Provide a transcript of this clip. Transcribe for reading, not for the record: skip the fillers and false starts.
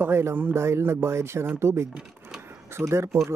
Pakialam dahil nagbayad siya ng tubig. So therefore,